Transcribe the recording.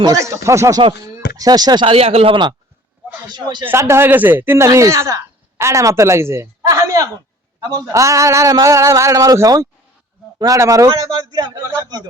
সর সর সর, শেষ শেষ, আর ইয়া করলে হবে না। চারটা হয়ে গেছে, তিনটা মিস, একটা মারতে লাগছে। আমি এখন আর আর আর আর আর মারুক, হ্যাঁ, আড়া মারুক।